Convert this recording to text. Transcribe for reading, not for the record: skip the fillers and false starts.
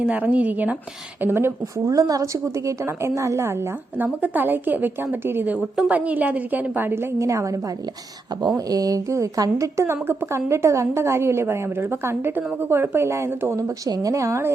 നിറഞ്ഞിരിക്കണം എന്ന് പറഞ്ഞ് ഫുള്ള് നിറച്ച് കുത്തി കയറ്റണം എന്നല്ല, നമുക്ക് തലയ്ക്ക് വെക്കാൻ പറ്റിയ രീതി, ഒട്ടും പഞ്ഞിയില്ലാതിരിക്കാനും പാടില്ല, ഇങ്ങനെ ആവാനും പാടില്ല. അപ്പോൾ എനിക്ക് കണ്ടിട്ട് നമുക്കിപ്പോൾ കണ്ട കാര്യമല്ലേ പറയാൻ പറ്റുള്ളൂ. അപ്പോൾ കണ്ടിട്ട് നമുക്ക് കുഴപ്പമില്ല എന്ന് തോന്നും, പക്ഷെ എങ്ങനെയാണ്